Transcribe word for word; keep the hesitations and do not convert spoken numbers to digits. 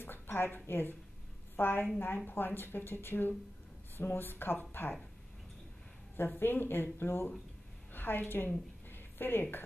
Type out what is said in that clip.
Pipe is five nine point five two smooth copper pipe. The fin is blue hydrophilic.